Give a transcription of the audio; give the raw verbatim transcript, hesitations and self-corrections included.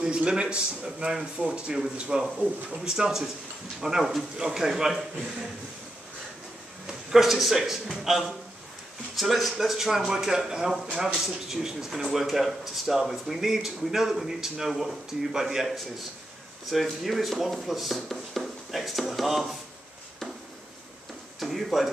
These limits of nine and four to deal with as well. Oh, have we started? Oh no, we, okay, right. Question six. Um, so let's let's try and work out how, how the substitution is going to work out to start with. We need we know that we need to know what du by dx is. So if u is one plus x to the half, du by